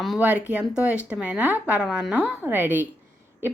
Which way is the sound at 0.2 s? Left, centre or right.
Centre.